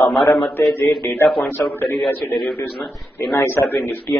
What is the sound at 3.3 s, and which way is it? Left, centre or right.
Speech, left.